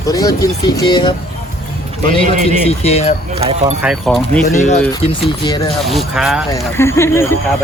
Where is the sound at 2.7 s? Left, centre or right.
Left.